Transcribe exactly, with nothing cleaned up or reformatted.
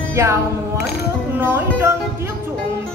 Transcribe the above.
Vào mùa nước nổi trên chiếc xuồng.